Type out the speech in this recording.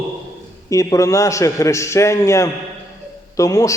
І про наше хрещення, тому